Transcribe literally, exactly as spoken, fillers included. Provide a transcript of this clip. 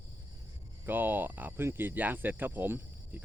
ก็อ่าเพิ่งกรีดยางเสร็จครับผมที่